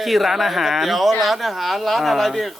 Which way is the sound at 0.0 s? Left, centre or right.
Centre.